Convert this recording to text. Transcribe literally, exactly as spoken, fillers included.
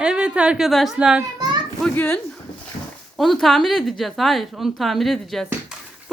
Evet arkadaşlar. Bugün onu tamir edeceğiz. Hayır, onu tamir edeceğiz.